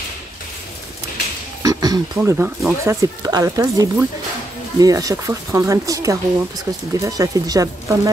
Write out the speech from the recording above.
Pour le bain. Donc ça, c'est à la place des boules. Mais à chaque fois, je prendrai un petit carreau, hein, parce que déjà, ça fait déjà pas mal.